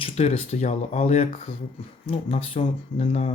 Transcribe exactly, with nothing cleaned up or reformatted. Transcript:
Чотири стояло, але як, ну, на все не на.